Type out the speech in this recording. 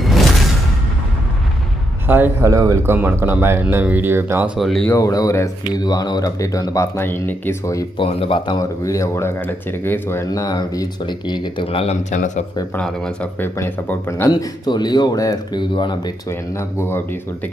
Hi hello welcome வணக்கம். நம்ம என்ன வீடியோ அப்படின்னா, ஸோ லியோவோட ஒரு எக்ஸ்க்ளூசிவான ஒரு அப்டேட் வந்து பார்த்தா இன்றைக்கி. ஸோ இப்போ வந்து பார்த்தா ஒரு வீடியோவோட கிடச்சிருக்கு. ஸோ என்ன அப்படின்னு சொல்லி கேட்கறதுக்கு முன்னால் நம்ம சேனலை சப்ஸ்கிரைப் பண்ணாதவங்க சப்ஸ்கிரைப் பண்ணி சப்போர்ட் பண்ணுங்கள். ஸோ லியோவோட எக்ஸ்க்ளூசிவான அப்டேட் ஸோ என்ன கோ அப்படின்னு சொல்லிட்டு.